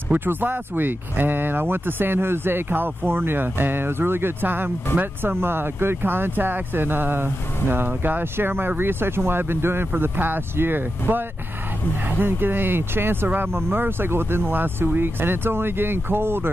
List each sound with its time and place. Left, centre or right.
0.1 s speech: right